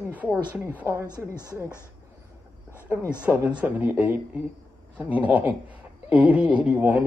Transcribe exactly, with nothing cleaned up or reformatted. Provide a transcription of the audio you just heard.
seventy-four, seventy-five, seventy-six, seventy-seven, seventy-eight, seventy-nine, eighty, eighty-one.